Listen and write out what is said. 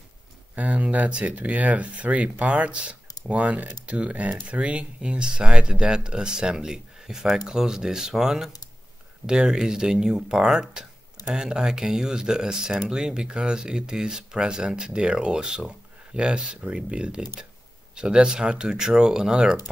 And that's it. We have three parts, 1, 2 and 3 inside that assembly. If I close this one, there is the new part, and I can use the assembly because it is present there also. Yes, rebuild it. So that's how to draw another